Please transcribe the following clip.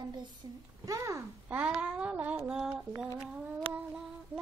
Ein bisschen. Ah. La la la la la la la la.